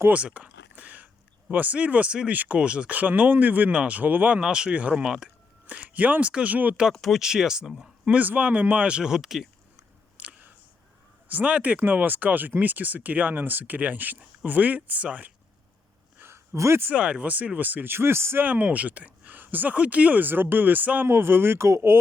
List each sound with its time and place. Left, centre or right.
0.1 s speech: centre
4.4 s speech: centre
6.9 s speech: centre
8.0 s speech: right; by 9.5 s centre
10.2 s camera: centre
11.3 s speech: right
16.1 s a sound: right
16.8 s speech: centre; by 18.4 s right
18.4 s speech: right
21.1 s speech: right